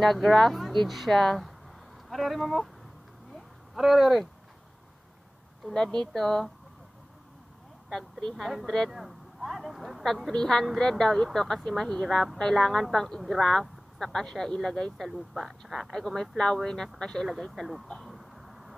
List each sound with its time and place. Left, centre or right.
0.0 s speech: centre
3.7 s speech: centre
5.8 s speech: centre
7.9 s speech: centre
8.5 s speech: centre
10.3 s speech: centre
15.0 s speech: centre
15.9 s speech: centre
17.4 s speech: centre
17.8 s a sound: centre